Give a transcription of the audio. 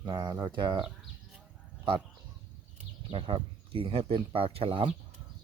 นะเราจะ ตัด นะครับกิ่งให้เป็นปากฉลาม